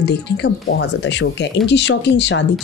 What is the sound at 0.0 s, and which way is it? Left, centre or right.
Speech, left.